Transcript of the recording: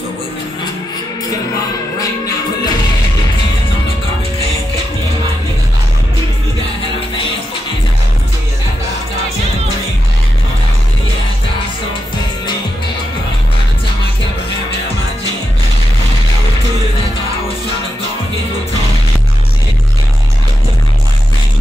Kill 'em all right now. Put little ass cans on the garbage can. Me and my niggas like we got hella fans. 2 years after I started selling green. That was the year after I sold fake lean. Around the time I kept a hammer in my jeans. That was 2 years after I was trying to go and get with Tony.